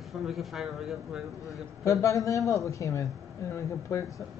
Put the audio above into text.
We can find. We can Put it back in the envelope it came in, and we can put it.